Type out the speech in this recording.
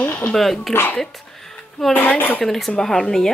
Och börjat gråtit på morgonen. Klockan är liksom bara 8:30.